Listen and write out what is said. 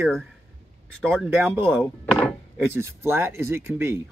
Here, starting down below, it's as flat as it can be.